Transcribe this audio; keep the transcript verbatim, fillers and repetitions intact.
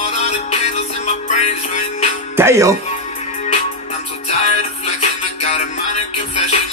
All the candles in my brains right now. Damn. I'm so tired of flexing, I got a minor confession.